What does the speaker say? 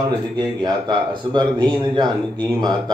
निधि के ज्ञाता असबर दीन जानकी माता।